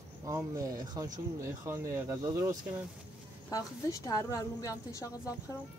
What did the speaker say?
هم خانشون خان غذا درست کنن. فاخذش تارو روم بیام تیشا غذا بخورم.